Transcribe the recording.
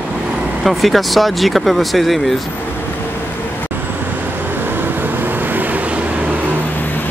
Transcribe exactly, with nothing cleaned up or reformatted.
Então fica só a dica pra vocês aí mesmo.